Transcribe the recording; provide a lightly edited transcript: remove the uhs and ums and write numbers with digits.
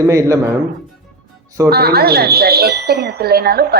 எதுவுமே இல்லை ma'am. So training அதுதான் சார், எக்ஸ்பீரியன்ஸ் இல்லைனாலும்.